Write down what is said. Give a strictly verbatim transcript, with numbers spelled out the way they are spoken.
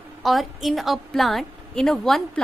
Or in a plant, in a one plant.